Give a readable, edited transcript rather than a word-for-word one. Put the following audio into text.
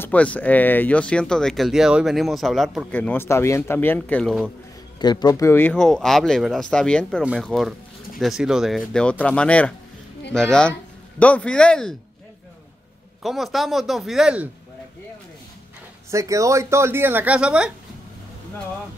Pues yo siento de que el día de hoy venimos a hablar porque no está bien también que el propio hijo hable, ¿verdad? Está bien, pero mejor decirlo de otra manera, ¿verdad? Don Fidel, ¿cómo estamos, don Fidel? Por aquí, hombre. ¿Se quedó hoy todo el día en la casa, pues? No.